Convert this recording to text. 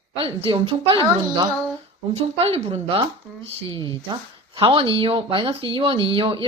빨리, 이제 엄청 빨리 부른다. 4원 2요. 엄청 빨리 부른다. 응. 시작. 4원 2요, 마이너스 2원 2요,